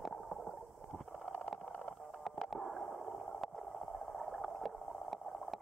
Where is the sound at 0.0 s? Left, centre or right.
Centre.